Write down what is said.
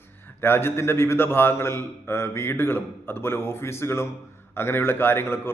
രാജ്യത്തിന്റെ വിവിധ ഭാഗങ്ങളിൽ വീടുകളും അതുപോലെ ഓഫീസുകളും അങ്ങനെയുള്ള കാര്യങ്ങളൊക്കെ.